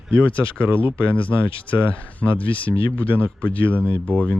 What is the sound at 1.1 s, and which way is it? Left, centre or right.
Speech, left.